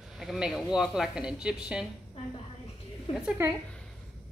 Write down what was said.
I can make it walk like an Egyptian. I'm behind you. That's okay.